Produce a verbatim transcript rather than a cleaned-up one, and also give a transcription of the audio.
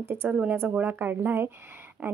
त्याचा लोण्याचा गोळा काढला आहे. आणि.